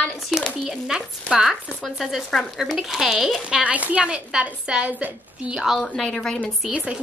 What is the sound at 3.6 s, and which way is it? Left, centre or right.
Speech, right.